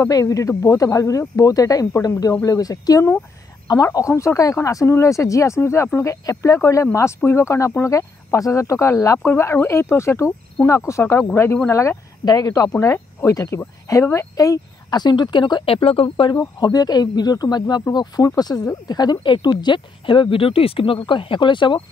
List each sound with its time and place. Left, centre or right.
0.1 s speech: left
12.3 s speech: left
12.7 s speech: left
16.5 s speech: left